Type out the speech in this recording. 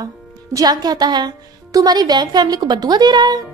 Jiang कहता है, तुम्हारी वैंग फैमिली को बदुआ दे रहा है?